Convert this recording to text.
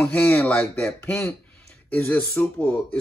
Hand, like that pink is just super.